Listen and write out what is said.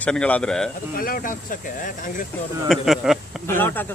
ಎಲೆಕ್ಷನ್ಗಳಾದ್ರೆ. ಅದು ಕಲ್ಲಾವಟ ಹಾಕ್ಸಕ್ಕೆ ಕಾಂಗ್ರೆಸ್ನವರು. ಕಲ್ಲಾವಟ.